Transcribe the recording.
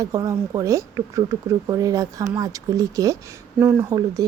গরম করে টুকরো টুকরো করে রাখা মাছগুলিকে নুন হলুদের।